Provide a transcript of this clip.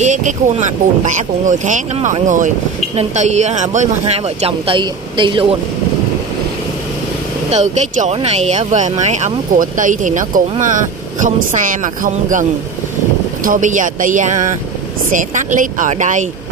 Cái khuôn mặt buồn bã của người khác lắm mọi người. Nên Ti với hai vợ chồng Ti đi luôn. Từ cái chỗ này về mái ấm của Ti thì nó cũng không xa mà không gần. Thôi bây giờ Ti sẽ tắt clip ở đây.